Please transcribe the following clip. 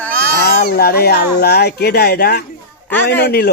আল্লাহ রে আল্লাহ, কেডা এটা? কইনো নিল?